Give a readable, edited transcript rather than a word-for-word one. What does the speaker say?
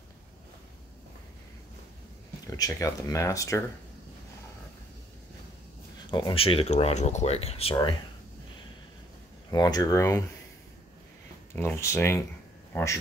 Go check out the master. Oh, let me show you the garage real quick. Sorry. Laundry room, little sink, washer.